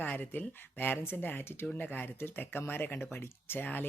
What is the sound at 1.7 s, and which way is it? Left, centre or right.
Speech, left.